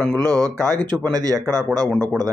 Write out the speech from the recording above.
రంగులో కాకి చూపు అనేది ఎక్కడా కూడా ఉండకూడదు.